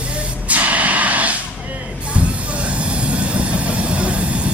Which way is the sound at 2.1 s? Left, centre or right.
Right.